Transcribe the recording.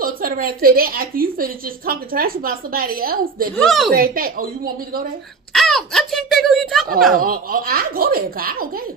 Gonna turn around and say that after you finish just talking trash about somebody else that does the same thing. Oh, you want me to go there? I can't think who you talking about. Oh, I go there because I don't care.